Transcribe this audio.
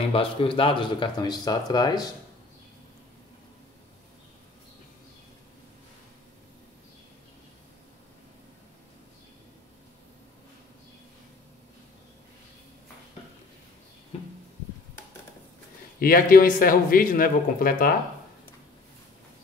Embaixo que os dados do cartão estão atrás. E aqui eu encerro o vídeo, né? Vou completar.